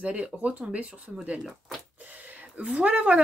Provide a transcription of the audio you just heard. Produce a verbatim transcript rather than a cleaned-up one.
Allez retomber sur ce modèle-là. Voilà, voilà.